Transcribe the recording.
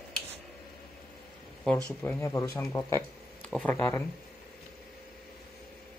Power supply-nya barusan protect overcurrent.